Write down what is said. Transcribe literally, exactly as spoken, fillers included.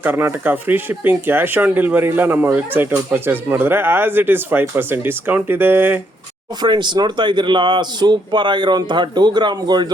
Karnataka free shipping cash on delivery ಇಲ್ಲ ನಮ್ಮ ವೆಬ್ಸೈಟಲ್ಲಿ ಪರ್ಚೇಸ್ ಮಾಡಿದ್ರೆ as it is five percent discount ಇದೆ ಫ್ರೆಂಡ್ಸ್ ನೋಡ್ತಾ ಇದ್ದೀರಲ್ಲ ಸೂಪರ್ ಆಗಿರುವಂತಹ two gram gold.